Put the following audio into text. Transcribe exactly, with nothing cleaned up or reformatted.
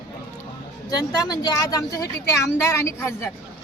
जनता म्हणजे आज आमच्यासाठी ते आमदार आणि खासदार.